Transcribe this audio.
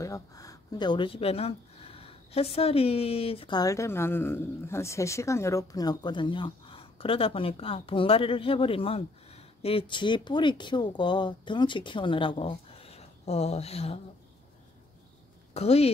근데 우리 집에는 햇살이 가을 되면 한 3시간 요렇뿐이 없거든요. 그러다 보니까 분갈이를 해버리면 이 지 뿌리 키우고 덩치 키우느라고 거의.